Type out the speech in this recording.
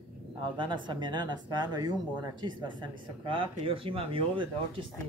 Ali danas sam je nana stvarno i umorna, čistila sam i sokake, još imam i ovdje da očistim.